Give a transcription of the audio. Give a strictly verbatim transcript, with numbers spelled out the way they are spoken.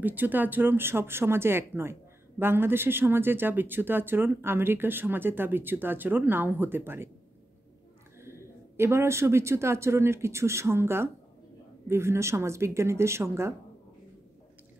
বিচ্যুত আচরণ সব সমাজে এক নয়। বাংলাদেশের সমাজে যা বিচ্যুত আচরণ, আমেরিকার সমাজে তা বিচ্যুত আচরণ নাও হতে পারে। এবার আসো বিচ্যুত আচরণের কিছু সংজ্ঞা, বিভিন্ন সমাজবিজ্ঞানীদের সংজ্ঞা।